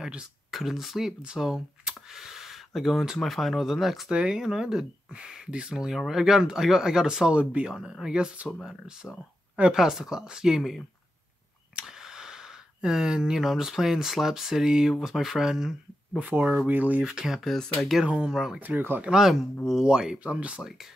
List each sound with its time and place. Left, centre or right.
0.0 s speech: centre
0.5 s speech: centre
4.1 s speech: centre
16.2 s speech: right
17.0 s speech: centre
18.0 s speech: centre
18.3 s speech: centre
18.6 s speech: right
19.0 s speech: centre